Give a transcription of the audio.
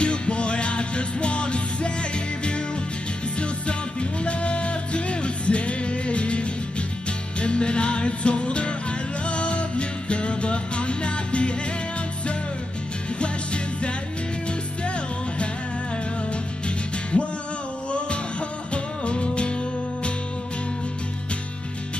You, boy, I just wanna save you. There's still something left to say. And then I told her I love you, girl, but I'm not the answer. The questions that you still have. Whoa, whoa, whoa.